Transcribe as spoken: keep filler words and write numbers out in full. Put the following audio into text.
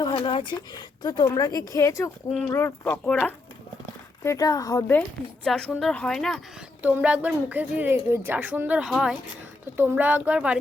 ভালো আছি। তো তোমরা কি খেয়েছো কুমড়োর পকোড়া? তো এটা হবে যা সুন্দর হয় না, তোমরা একবার মুখে দিয়ে দেখবে যা সুন্দর হয়। তো তোমরা একবার বাড়ি।